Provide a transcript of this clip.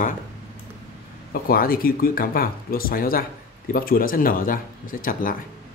Bắp khóa thì khi quý vị cắm vào, nó xoáy nó ra thì bắp chuối nó sẽ nở ra, nó sẽ chặt lại.